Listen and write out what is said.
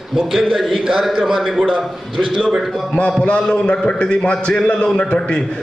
ముఖ్యంగా ఈ కార్యక్రమాన్ని కూడా దృష్టిలో పెట్టు మా పొలాల్లో ఉన్నటువంటిది, మా చేన్లలో ఉన్నటువంటి.